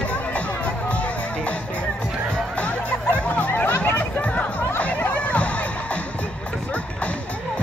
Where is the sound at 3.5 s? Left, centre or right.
Left.